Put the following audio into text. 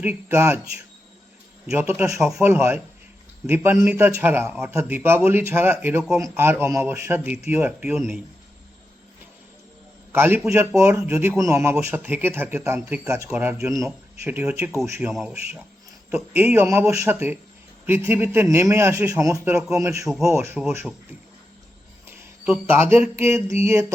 কাজ যতটা সফল হয়, দীপান্বিতা ছাড়া অর্থাৎ দীপাবলি ছাড়া এরকম আর অমাবস্যা দ্বিতীয় একটিও নেই। কালী পূজার পর যদি কোনো অমাবস্যা থেকে থাকে তান্ত্রিক কাজ করার জন্য, সেটি হচ্ছে কৌশী অমাবস্যা। তো এই অমাবস্যাতে পৃথিবীতে নেমে আসে সমস্ত রকমের শুভ অশুভ শক্তি। তো তাদেরকে দিয়ে।